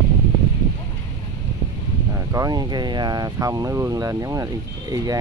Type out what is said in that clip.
Có những cái thông nó vươn lên giống như y.